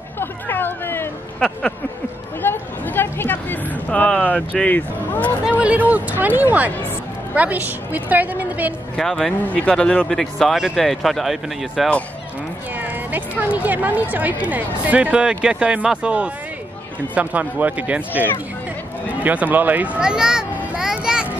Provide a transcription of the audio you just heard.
Oh, Calvin. We gotta pick up this. Oh, jeez. Oh, they were little tiny ones. Rubbish. We throw them in the bin. Calvin, you got a little bit excited there. Tried to open it yourself. Hmm? Yeah, next time you get Mummy to open it. Super gecko muscles. You can sometimes work against you. You want some lollies?